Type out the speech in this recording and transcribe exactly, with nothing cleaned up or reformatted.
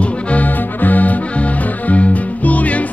Tú bien.